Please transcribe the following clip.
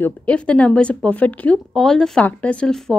If the number is a perfect cube, all the factors will fall.